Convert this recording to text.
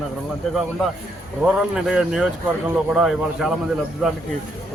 నగరంలో. అంతేకాకుండా రూరల్ నియోజకవర్గంలో కూడా ఇవాళ చాలామంది లబ్ధిదారులకి.